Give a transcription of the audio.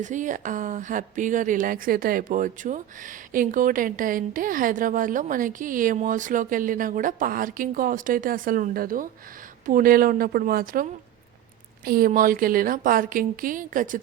హ్యాపీగా రిలాక్స్ అయితే అయిపోవచ్చు. ఇంకొకటి ఏంటంటే హైదరాబాద్లో మనకి ఏ మాల్స్లోకి వెళ్ళినా కూడా పార్కింగ్ కాస్ట్ అయితే అసలు ఉండదు. పూణేలో ఉన్నప్పుడు మాత్రం ఏ మాల్కి వెళ్ళినా పార్కింగ్కి ఖచ్చితంగా.